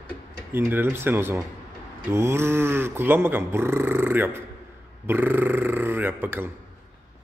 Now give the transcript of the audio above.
İndirelim seni o zaman. Dur, kullan bakalım. Brrr yap. Brrr yap bakalım.